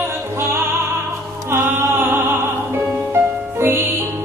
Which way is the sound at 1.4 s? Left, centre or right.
Right.